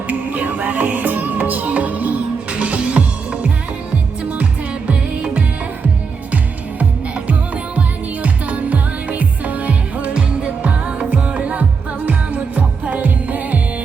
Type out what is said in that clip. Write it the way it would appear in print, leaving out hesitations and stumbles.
You ready? 나를 잊지 못해 baby. 날 보며 환히 웃던 너의 미소에 홀린 듯 I'm fall in love, but 너무 쪽팔림에.